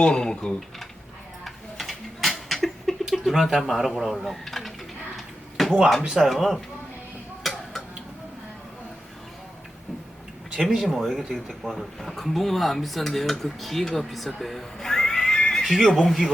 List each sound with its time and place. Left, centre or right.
0.0 s speech: centre
1.5 s a sound: centre
6.1 s speech: centre
7.4 s tick-tock: centre
10.7 s speech: centre
15.6 s speech: centre